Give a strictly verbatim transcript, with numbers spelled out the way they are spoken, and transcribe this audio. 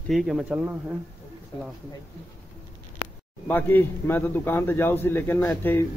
ठीक है, मैं चलना है। अल्लाह हाफिज़। बाकी मैं तो दुकान ते जाऊँ सी, लेकिन ना इत्थे।